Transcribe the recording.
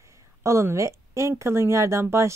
Alın ve en kalın yerden